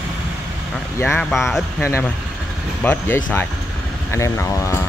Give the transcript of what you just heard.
Đó, giá 3X ha anh em ơi, bớt dễ xài. Anh em nào.